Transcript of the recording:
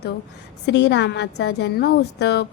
श्रीरामाचा जन्मोत्सव.